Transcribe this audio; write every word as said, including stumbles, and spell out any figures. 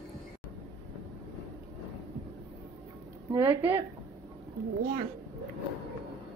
You like it? Yeah.